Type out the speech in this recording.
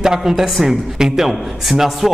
Está acontecendo. Então, se na sua